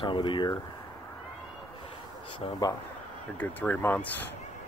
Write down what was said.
Time of the year. So about a good 3 months.